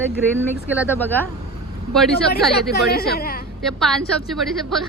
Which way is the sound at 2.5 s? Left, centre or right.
Left.